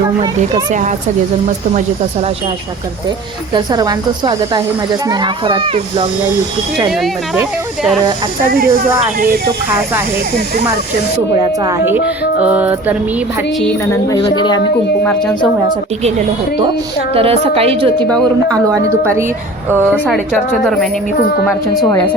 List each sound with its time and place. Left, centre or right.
0.7 s speech: right
3.5 s speech: centre
8.4 s speech: right
11.3 s a woman's voice: centre
13.6 s a woman's voice: centre
14.1 s a woman's voice: centre
17.2 s speech: right
18.7 s a woman's voice: centre
20.1 s a woman's voice: centre
21.8 s a woman's voice: centre